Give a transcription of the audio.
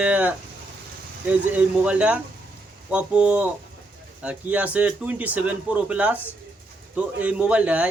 এই যে এই মোবাইলটা অপো কি আছে 27 প্রো প্লাস। তো এই মোবাইলটা।